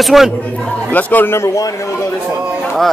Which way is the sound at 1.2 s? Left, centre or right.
Left.